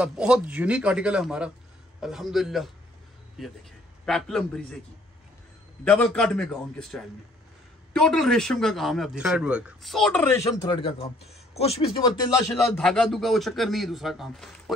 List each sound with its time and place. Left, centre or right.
0.0 s a man's voice: centre
5.9 s a man's voice: centre
12.5 s a man's voice: centre